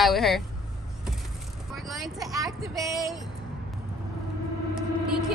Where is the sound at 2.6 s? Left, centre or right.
Centre.